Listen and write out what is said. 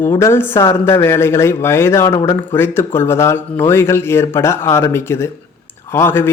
உடல் சார்ந்த வேலைகளை வயதானவுடன் குறைத்து கொள்வதால் நோய்கள் ஏற்பட ஆரம்பிக்குது. ஆகவே.